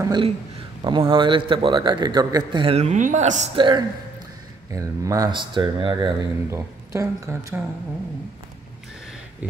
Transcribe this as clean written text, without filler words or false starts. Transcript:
Family. Vamos a ver este por acá, que creo que este es el master. El master, mira qué lindo. Y